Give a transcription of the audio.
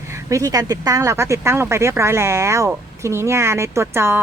วิธีการติดตั้งเราก็ติดตั้งลงไปเรียบร้อยแล้ว ทีนี้เนี่ยในตัวจอ